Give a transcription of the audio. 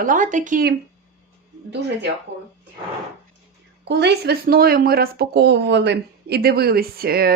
Салатики. Дуже дякую. Колись весною ми розпаковували і дивились.